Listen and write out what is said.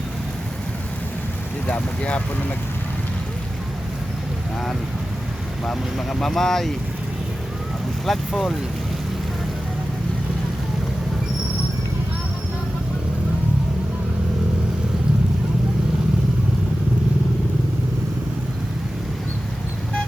Di, damo gihapon na, mamoy mga mamay. Amon flagpole.